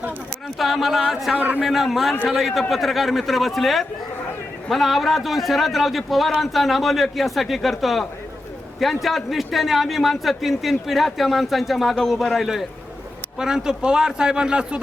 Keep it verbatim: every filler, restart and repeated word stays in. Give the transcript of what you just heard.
परंतु आम्हाला आज शर्मेनं मान खाला इथं पत्रकार मित्र बसलेत. मला आवर्जून शरदरावजी पवारांचा नामोल्लेख यासाठी करतो, त्यांच्याच निष्ठेने आम्ही माणसं तीन तीन पिढ्या त्या माणसांच्या मागं उभं राहिलोय. परंतु पवार साहेबांना सुद्धा.